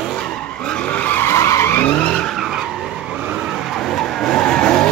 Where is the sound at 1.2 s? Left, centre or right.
Left.